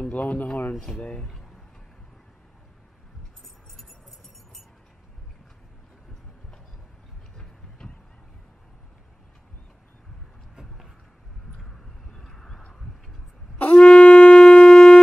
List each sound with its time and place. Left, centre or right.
0.0 s speech: left
1.2 s a sound: centre
3.4 s music: centre
10.5 s vehicle: centre
11.5 s vehicle: centre
13.6 s shofar: left